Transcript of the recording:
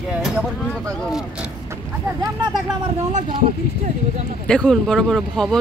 দেখুন বড় বড় ভবন।